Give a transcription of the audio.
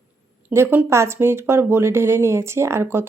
দেখুন 5 মিনিট পর বলে ঢেলে নিয়েছি আর কত।